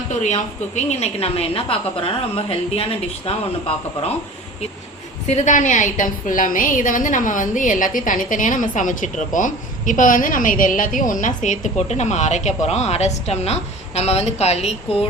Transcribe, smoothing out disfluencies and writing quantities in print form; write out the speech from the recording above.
To Riyam's cooking. இன்றைக்கி நம்ம என்ன பார்க்க போகிறோம்னா ரொம்ப ஹெல்த்தியான டிஷ் தான் ஒன்று பார்க்க போகிறோம். சிறுதானிய ஐட்டம்ஸ் ஃபுல்லாமே இதை வந்து நம்ம வந்து எல்லாத்தையும் தனித்தனியாக நம்ம சமைச்சிட்ருப்போம். இப்போ வந்து நம்ம இது எல்லாத்தையும் ஒன்றா சேர்த்து போட்டு நம்ம அரைக்க போகிறோம். அரைச்சிட்டோம்னா நம்ம வந்து களி, கூழ்.